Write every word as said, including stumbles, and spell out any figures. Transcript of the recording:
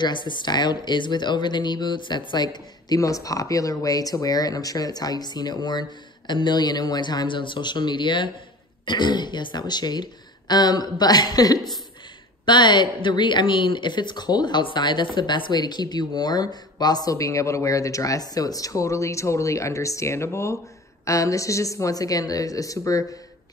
Dress is styled is with over the knee boots. That's like the most popular way to wear it. And I'm sure that's how you've seen it worn a million and one times on social media. Yes, that was shade. Um, but, but the re, I mean, if it's cold outside, that's the best way to keep you warm while still being able to wear the dress. So it's totally, totally understandable. Um, this is just, once again, a, a super